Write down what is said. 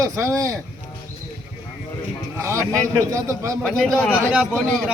స్వామి. 12వ జతగా పోటీకి.